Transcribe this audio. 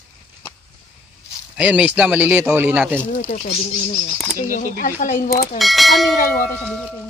Ayan, may isda maliliit. Huli natin. Ano ito pwedeng inumin eh. Ito yung alkaline water. Ah, mineral water sabihin ito yung